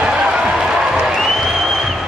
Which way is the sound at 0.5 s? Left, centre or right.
Centre.